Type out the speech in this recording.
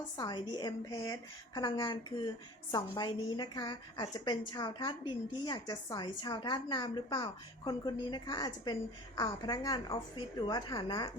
สอย The Empress พลังงานคือ 2 ใบนี้นะคะ อาจจะเป็นชาวธาตุดินที่อยากจะสอยชาวธาตุน้ำหรือเปล่า คนคนนี้นะคะอาจจะเป็นพนักงานออฟฟิศหรือว่าฐานะ